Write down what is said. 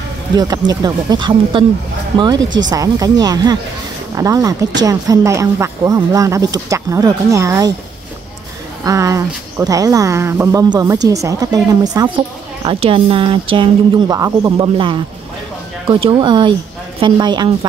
Vừa cập nhật được một cái thông tin mới để chia sẻ với cả nhà ha. Đó là cái trang fanpage ăn vặt của Hồng Loan đã bị trục chặt nữa rồi cả nhà ơi. Cụ thể là Bùm Bùm vừa mới chia sẻ cách đây 56 phút ở trên trang Dung Dung Võ của Bùm Bùm là: cô chú ơi, fanpage ăn vặt.